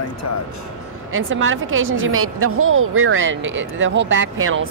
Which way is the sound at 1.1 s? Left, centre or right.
Right.